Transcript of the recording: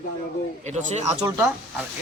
এটা হচ্ছে আঁচলটা আর।